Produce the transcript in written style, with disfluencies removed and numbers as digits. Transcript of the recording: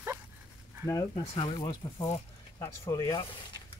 No, that's how it was before. That's fully up.